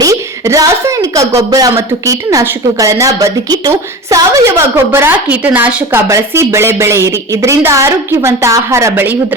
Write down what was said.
ರಾಸಾಯನಿಕ ಗೊಬ್ಬರ ಮತ್ತು ಕೀಟನಾಶಕಗಳನ್ನ ಬದಿಗಿಟ್ಟು ಸಾವಯವ ಗೊಬ್ಬರ, ಕೀಟನಾಶಕ ಬಳಸಿ ಬೆಳೆ ಬೆಳೆಯಿರಿ. ಇದರಿಂದ ಆರೋಗ್ಯವಂತ ಆಹಾರ ಬೆಳೆಯುವುದರ.